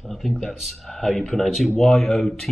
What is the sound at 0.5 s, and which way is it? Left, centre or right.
Speech, centre.